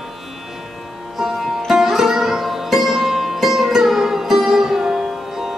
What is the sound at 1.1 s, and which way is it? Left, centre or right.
Sitar, centre.